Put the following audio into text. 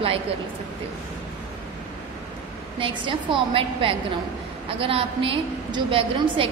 Apply कर सकते हो। नेक्स्ट है फॉर्मेट बैकग्राउंड। अगर आपने जो बैकग्राउंड।